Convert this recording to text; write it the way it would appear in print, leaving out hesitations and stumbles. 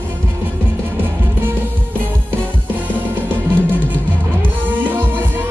โยกไป